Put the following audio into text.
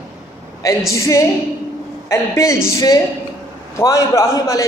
Enn dife, enn bel dife, pran Ibrahim alayhi